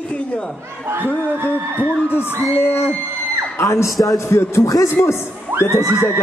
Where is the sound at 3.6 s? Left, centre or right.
Left.